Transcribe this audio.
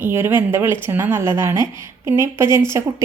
ഈ ഒരു വെന്ത വെളിച്ചെണ്ണ നല്ലതാണ്. പിന്നെ ഇപ്പോൾ ജനിച്ച കുട്ടി.